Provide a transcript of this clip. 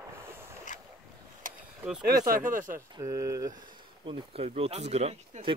Evet arkadaşlar. 12 kalibre 30 gram. Tek.